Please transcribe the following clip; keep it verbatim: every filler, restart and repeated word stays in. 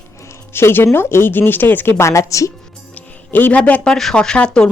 সেই জন্য এই জিনিসটাই আজকে বানাচ্ছি। এইভাবে একবার শশা।